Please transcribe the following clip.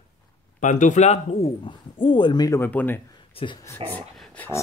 Pantufla. El Milo me pone.